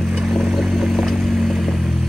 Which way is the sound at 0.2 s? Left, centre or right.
Centre.